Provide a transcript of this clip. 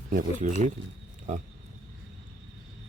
Не, пусть лежит. А.